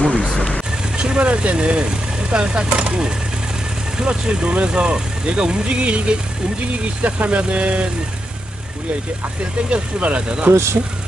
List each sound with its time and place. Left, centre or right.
0.0 s vehicle: left
0.9 s speech: right
4.1 s speech: right
9.7 s speech: right